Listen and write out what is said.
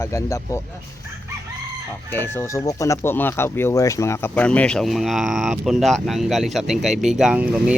Ganda po. Okay, so subok ko na po mga ka-viewers, mga ka-farmers, ang mga punda nang galing sa ating kaibigang Romeo.